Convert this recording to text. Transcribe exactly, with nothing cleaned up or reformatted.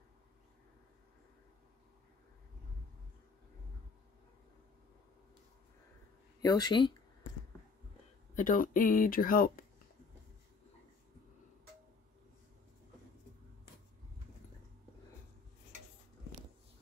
Yoshi, I don't need your help.